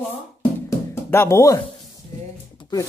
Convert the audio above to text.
Dá boa? É.